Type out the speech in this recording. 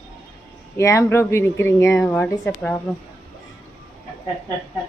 ஏன் ப்ரோ இப்படி நிற்கிறீங்க? What is a problem?